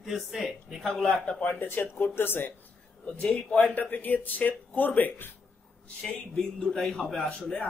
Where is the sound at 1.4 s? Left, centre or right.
Left.